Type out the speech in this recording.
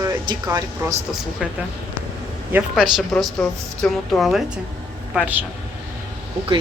Дикарь просто, слухайте. Я вперше просто в цьому туалеті. Вперше. У Києві.